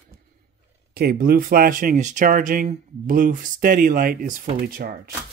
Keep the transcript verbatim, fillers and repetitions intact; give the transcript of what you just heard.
Okay, blue flashing is charging, blue steady light is fully charged.